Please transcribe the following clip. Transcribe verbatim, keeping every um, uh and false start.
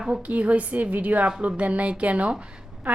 আপু কি হয়েছে, ভিডিও আপলোড দেন নাই কেন?